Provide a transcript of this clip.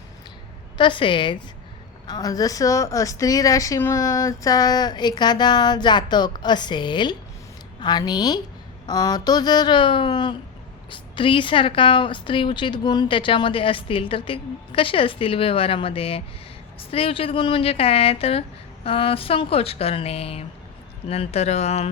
तसेच जसं स्त्री राशीचा एखादा जातक असेल आणि तो जर स्त्रीसारखा स्त्री उचित गुण त्याच्यामध्ये असतील तर ते कसे असतील व्यवहारामध्ये? स्त्री उचित गुण म्हणजे काय, तर संकोच करणे, नंतर.